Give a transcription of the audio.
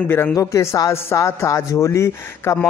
बिरंगों के साथ साथ आज होली का।